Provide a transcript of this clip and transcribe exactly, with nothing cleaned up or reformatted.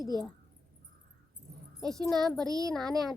ಇದೆಯಾ ಯಶುನ ಬರೀ ನಾನೇ.